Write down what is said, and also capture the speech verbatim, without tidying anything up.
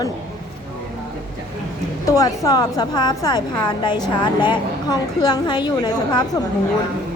ตรวจสอบสภาพสายพาน ไดชาร์จ และห้องเครื่องให้อยู่ในสภาพสมบูรณ์